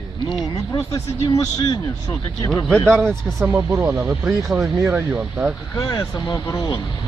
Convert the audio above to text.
Ну, мы просто сидим в машине. Что, какие Ви проблемы? Дарницька самооборона, ви приїхали в мій район, так? Какая самооборона?